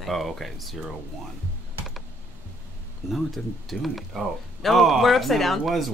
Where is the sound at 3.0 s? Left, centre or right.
Centre.